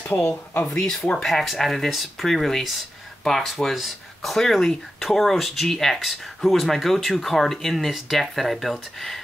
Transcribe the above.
Pull of these 4 packs out of this pre-release box was clearly Tauros GX, who was my go-to card in this deck that I built.